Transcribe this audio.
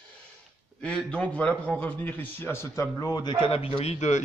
Et donc voilà, pour en revenir ici à ce tableau des cannabinoïdes.